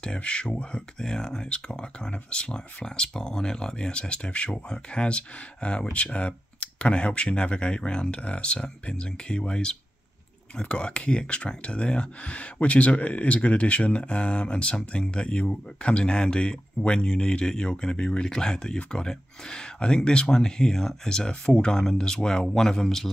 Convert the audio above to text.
Dev short hook there, and it's got a kind of a slight flat spot on it like the SSDeV short hook has, which kind of helps you navigate around certain pins and keyways. We've got a key extractor there, which is a good addition, and something that comes in handy when you need it. You're going to be really glad that you've got it. I think this one here is a full diamond as well. One of them's